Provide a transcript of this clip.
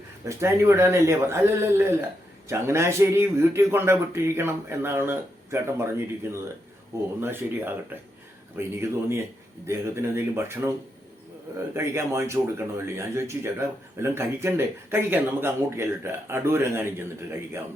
Bus സ്റ്റാൻഡിൽ വിടാനല്ലേ? അല്ലല്ലല്ല, ചങ്ങനാശ്ശേരി വീട്ടിൽ കൊണ്ട് വിട്ടിരിക്കണം എന്നാണ് ചേട്ടൻ പറഞ്ഞിരിക്കുന്നത്. ഓ, എന്നാൽ ശരി ആകട്ടെ. അപ്പോൾ എനിക്ക് തോന്നിയേ ഇദ്ദേഹത്തിന് എന്തെങ്കിലും ഭക്ഷണം കഴിക്കാൻ വാങ്ങിച്ചു കൊടുക്കണമല്ലോ. ഞാൻ ചോദിച്ചു, ചേട്ടാ വല്ലതും കഴിക്കണ്ടേ? കഴിക്കാം, നമുക്ക് അങ്ങോട്ട് ചെല്ലട്ടെ, അടൂരെങ്ങാനും ചെന്നിട്ട് കഴിക്കാമെന്ന്.